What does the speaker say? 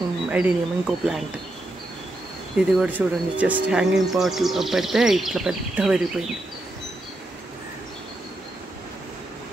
Adenium ఇంకో plant. ఇది కూడా చూడండి, just hanging pot పెడితే ఇట్లా పెద్ద పెరిగిపోయింది.